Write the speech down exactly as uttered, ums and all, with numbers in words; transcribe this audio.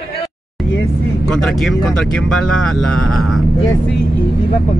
Jessy, ¿Contra quién, contra quién va la, la... Jessy y Diva con